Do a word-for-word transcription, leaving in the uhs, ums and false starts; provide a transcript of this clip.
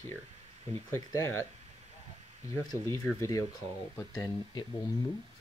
Here. When you click that, you have to leave your video call, but then it will move.